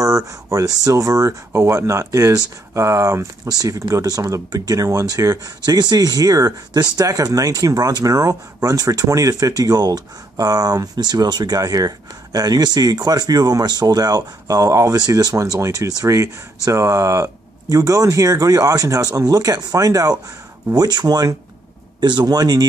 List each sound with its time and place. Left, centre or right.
0.0 s speech: right
22.0 s speech: right